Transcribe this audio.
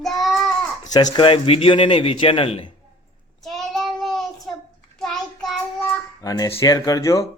Subscribe વિડીયોને નહીં, ચેનલને. ચેનલને સબસ્ક્રાઇબ કરો. અને શેર કરજો.